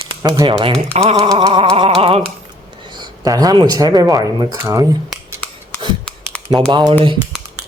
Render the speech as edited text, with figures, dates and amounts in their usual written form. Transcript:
ต้องเขย่าแรง แต่ถ้าหมึกใช้บ่อยๆหมึกขาวเนี่ย เบาๆเลย